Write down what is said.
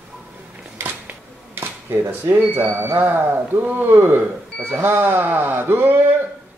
오케이, 다시. 자, 하나, 둘. 다시 하나, 둘.